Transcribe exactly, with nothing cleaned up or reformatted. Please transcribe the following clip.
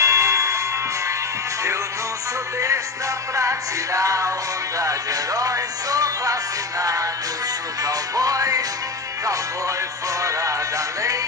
Eu não sou besta pra tirar onda de herói, sou vacinado, sou cowboy, cowboy fora da lei.